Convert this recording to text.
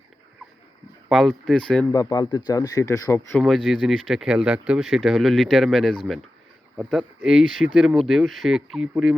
পালতেছেন বা পালতে চান, সেটা সবসময় যে জিনিসটা খেয়াল রাখতে হবে সেটা হলো লিটার ম্যানেজমেন্ট। অর্থাৎ এই শীতের মধ্যেও সে কী পরিমাণ।